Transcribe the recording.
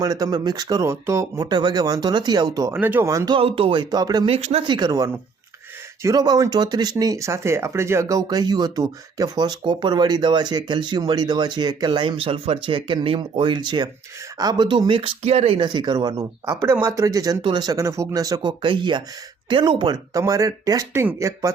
તમે મિક્સ કરો તો મોટે ભાગે વાંધો નથી આવતો અને જો વાંધો આવતો હોય તો આપણે મિક્સ નથી કરવાનું. 05234ની સાથે આપણે જે અગાઉ કહ્યું હતું કે કોપરવાળી દવા છે, કેલ્શિયમવાળી દવા છે કે લાઇમ સલ્ફર છે કે નીમ ઓઇલ છે, આ બધું મિક્સ ક્યારેય નથી કરવાનું. આપણે માત્ર જે જંતુનાશક અને ફૂગનાશકો કહ્યા તેનું પણ તમારે ટેસ્ટિંગ એક.